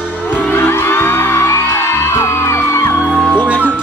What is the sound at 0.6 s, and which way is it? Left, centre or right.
Music, left.